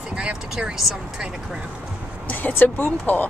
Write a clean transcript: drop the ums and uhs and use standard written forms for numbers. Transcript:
I have to carry some kind of crap. It's a boom pole.